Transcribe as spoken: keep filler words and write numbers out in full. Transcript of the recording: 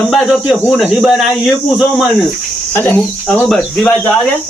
જમવા જો કે હું નહીં બનાવી એ પૂછો મને. અને અમે બધી વાત જવા દે.